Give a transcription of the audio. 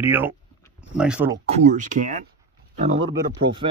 Video, nice little Coors can and a little bit of profanity.